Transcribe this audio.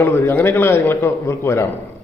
വരിക, അങ്ങനെയൊക്കെയുള്ള കാര്യങ്ങളൊക്കെ ഇവർക്ക് വരാം.